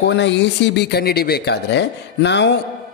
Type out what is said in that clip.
ಕೋನ ACB ಕಂಡುಹಿಡಿಬೇಕಾದ್ರೆ ನಾವು.